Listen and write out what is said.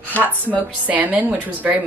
Hot smoked salmon, which was very